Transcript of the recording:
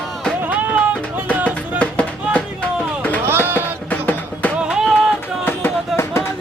Johar Konda Suresh Madiga. Johar Damodar.